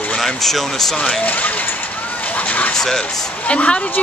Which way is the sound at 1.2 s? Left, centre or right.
Left.